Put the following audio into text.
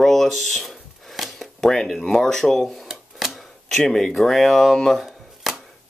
Rollis, Brandon Marshall, Jimmy Graham,